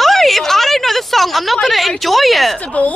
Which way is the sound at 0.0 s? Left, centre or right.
Centre.